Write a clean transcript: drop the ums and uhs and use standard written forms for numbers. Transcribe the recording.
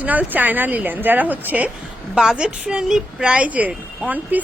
Original China linen, যারা হচ্ছে budget friendly প্রাইজের ওয়ান পিস।